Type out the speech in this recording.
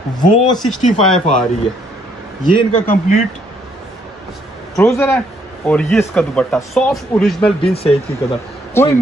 वो 65 आ रही है। ये इनका कंप्लीट ट्राउजर है और ये इसका दुपट्टा सॉफ्ट ओरिजिनल बिन सईद की कदर। कोई।